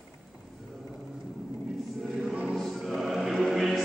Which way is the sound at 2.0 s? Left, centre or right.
Centre.